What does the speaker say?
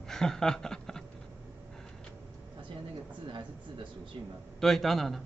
他现在那个字还是字的属性吗？对，当然了。